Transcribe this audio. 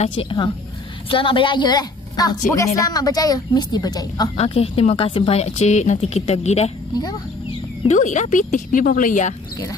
Cik, ha. Selamat berjaya lah. Cik, bukan selamat berjaya, mesti berjaya. Oh. Okey, terima kasih banyak, cik. Nanti kito gi deh. Ni gapo? Duit lah, pitih 50 ya. Okey lah.